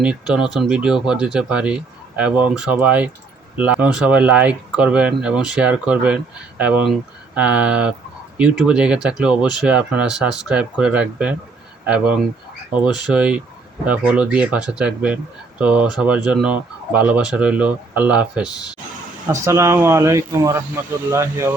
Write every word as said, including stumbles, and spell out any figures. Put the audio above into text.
নিত্য নতুন ভিডিও উপহার দিতে পারি। এবং সবাই এবং সবাই লাইক করবেন এবং শেয়ার করবেন এবং ইউটিউবে দেখে থাকলে অবশ্যই আপনারা সাবস্ক্রাইব করে রাখবেন এবং অবশ্যই ফলো দিয়ে পাশে থাকবেন। তো সবার জন্য ভালোবাসা রইল। আল্লাহ হাফেজ। আসসালামু আলাইকুম রহমতুল্লাহি।